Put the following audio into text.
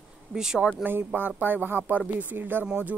भी शॉट नहीं मार पाए, वहां पर भी फील्डर मौजूद।